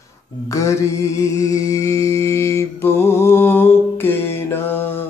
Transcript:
गरीबों के नाम।